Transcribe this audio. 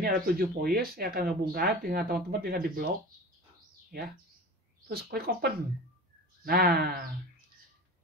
Ini ada 7 voice, saya akan gabungkan, tinggal teman-teman tinggal di blok ya. Terus klik open. Nah,